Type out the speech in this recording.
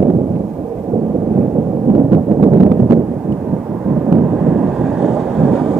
(no speech)